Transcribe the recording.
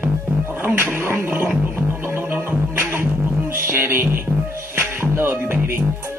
Chevy, I love you, baby.